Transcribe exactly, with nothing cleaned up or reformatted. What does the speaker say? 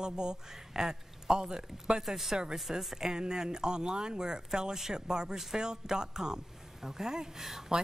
Available at all the both those services, and then online we're at fellowship barboursville dot com. Okay. Well, I